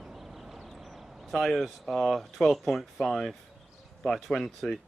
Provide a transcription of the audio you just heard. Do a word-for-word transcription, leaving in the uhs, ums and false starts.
Tyres are twelve point five by twenty.